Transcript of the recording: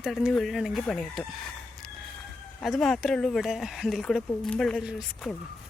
തടഞ്ഞ് വീഴുകയാണെങ്കിൽ പണി കിട്ടും. അത് മാത്രമേ ഉള്ളൂ ഇവിടെ ഇതിൽ കൂടെ പോകുമ്പോഴുള്ളൊരു റിസ്ക് ഉള്ളൂ.